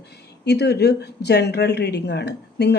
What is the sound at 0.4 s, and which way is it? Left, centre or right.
Speech, left.